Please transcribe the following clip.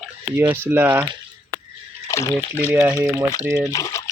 यशला भेटलेली आहे मटेरियल.